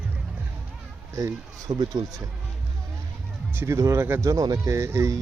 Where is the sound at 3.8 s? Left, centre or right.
Right.